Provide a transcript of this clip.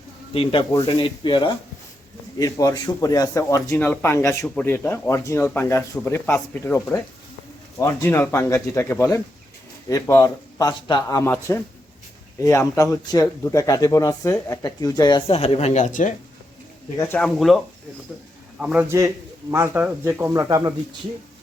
3টা golden eight পেয়ারা। এরপর সুপারি আছে, অরিজিনাল পাঙ্গা সুপারি, এটা অরিজিনাল পাঙ্গা সুপারি, 5 ফিটের ওপরে অরিজিনাল পাঙ্গা যেটাকে বলে। এরপর 5টা আম আছে। এই আমটা হচ্ছে দুটা কাটিমন আছে, একটা কিউজাই আছে, হাড়িভাঙ্গা আছে, ঠিক আছে। আমগুলো আমরা যে মালটা, যে কমলাটা আমরা দিচ্ছি।